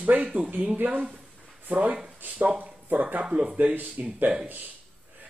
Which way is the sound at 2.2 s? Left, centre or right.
Right.